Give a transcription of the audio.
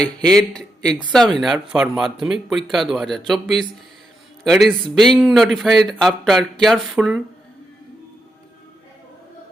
Head Examiner for Madhyamik Pariksha 2024. It is being notified after careful.